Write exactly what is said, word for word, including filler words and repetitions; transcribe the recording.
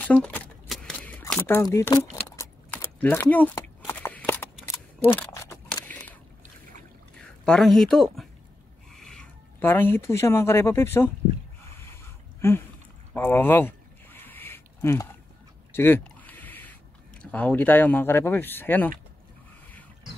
So, ano tawag dito? Laki nyo. Oh. Parang hito. Parang hito siya mga karepa pips, oh. Hmm. Wow, wow, wow. Hmm. Sige. Nakahuli tayo mga karepa pips. Ayan oh.